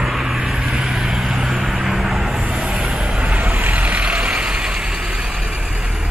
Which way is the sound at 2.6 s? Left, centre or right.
Centre.